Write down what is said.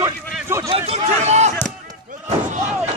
Touch!